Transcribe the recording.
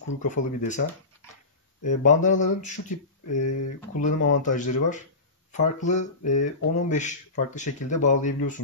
Kuru kafalı bir desen. Bandanaların şu tip kullanım avantajları var. Farklı 10-15 farklı şekilde bağlayabiliyorsunuz.